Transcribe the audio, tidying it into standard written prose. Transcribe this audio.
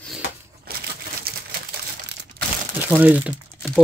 This one is the